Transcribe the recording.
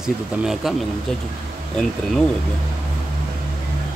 También acá, miren, muchachos, entre nubes, ¿ve?